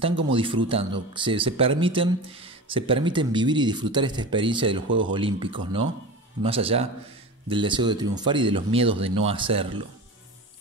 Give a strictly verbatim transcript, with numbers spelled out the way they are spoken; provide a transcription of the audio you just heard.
Están como disfrutando, se, se permiten, se permiten vivir y disfrutar esta experiencia de los Juegos Olímpicos, ¿no? Más allá del deseo de triunfar y de los miedos de no hacerlo.